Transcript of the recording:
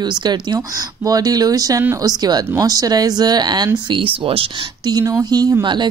Use करती हूँ। Body lotion, उसके बाद moisturiser and face wash, तीनों ही हिमालय।